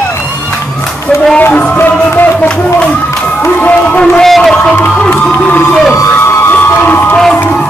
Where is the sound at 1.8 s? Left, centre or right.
Left.